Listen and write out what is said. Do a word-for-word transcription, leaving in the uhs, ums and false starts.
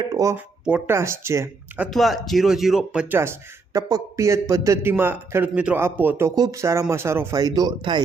Of potash છે અથવા zero zero પચાસ ટપક પિયત પદ્ધતિમાં ખેડૂત મિત્રો આપો તો ખૂબ સારામાં સારો ફાયદો થાય.